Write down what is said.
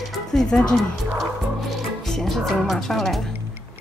自己在这里，闲事情马上来了。